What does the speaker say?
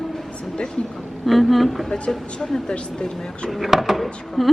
Сантехніка. Угу. Хоча чорне теж стильно, якщо воно невеличка.